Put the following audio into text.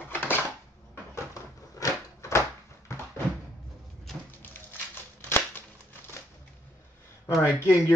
All right, Game Gear.